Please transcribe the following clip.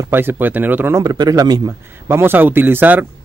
Países puede tener otro nombre, pero es la misma. Vamos a utilizar.